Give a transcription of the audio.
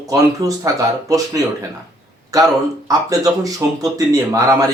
Confuse থাকার প্রশ্নই ওঠে না। কারণ আপনি যখন সম্পত্তি নিয়ে মারামারি